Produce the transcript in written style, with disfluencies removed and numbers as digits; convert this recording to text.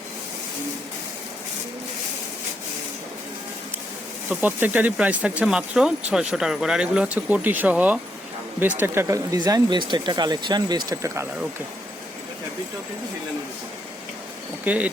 তো প্রত্যেকটারই প্রাইস থাকছে মাত্র 600 টাকা করে। আর এগুলো হচ্ছে কোটি সহ, বেস্ট একটা ডিজাইন, বেস্ট একটা কালেকশন, বেস্ট একটা কালার। ওকে। ফ্যাব্রিকটাও কিন্তু লিলেনের উপরে। ওকে।